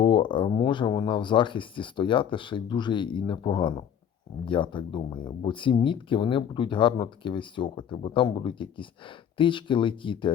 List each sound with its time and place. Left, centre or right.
0.0 s speech: left